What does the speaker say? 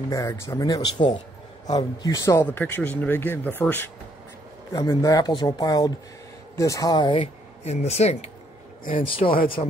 Bags. I mean, it was full. You saw the pictures in the beginning, the first, I mean, the apples were piled this high in the sink and still had some.